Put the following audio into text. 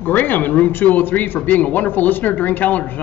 Graham in room 203 for being a wonderful listener during calendar